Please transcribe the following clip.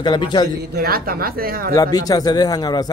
Que las bichas, Mira, hasta más se dejan abrazar. Las bichas se dejan abrazar.